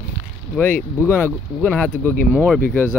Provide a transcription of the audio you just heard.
Wait, we're gonna have to go get more because.